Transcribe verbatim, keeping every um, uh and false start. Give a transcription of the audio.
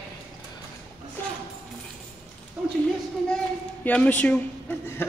What's up? Don't you miss me, man? Yeah, I miss you.